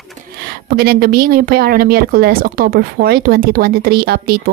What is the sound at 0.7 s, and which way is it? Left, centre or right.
Speech, right.